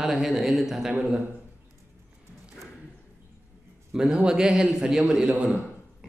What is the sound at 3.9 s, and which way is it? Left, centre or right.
A man's voice, centre.